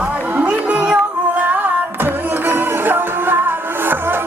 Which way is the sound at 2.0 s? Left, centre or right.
Right.